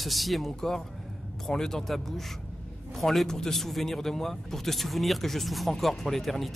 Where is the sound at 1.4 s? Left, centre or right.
Centre.